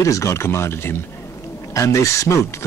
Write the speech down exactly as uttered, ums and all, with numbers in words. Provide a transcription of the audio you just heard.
As God commanded him, and they smote the